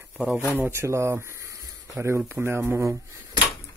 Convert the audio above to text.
Paravanul acela care îl puneam.